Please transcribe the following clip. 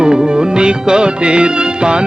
নিকটের।